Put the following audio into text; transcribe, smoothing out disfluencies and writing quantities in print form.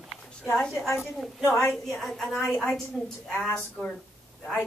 Yeah, I didn't, no, I didn't ask or, I